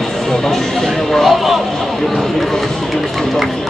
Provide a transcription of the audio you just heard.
Tam się przesunęła jeden z wielu zawodników, wielu sportowców.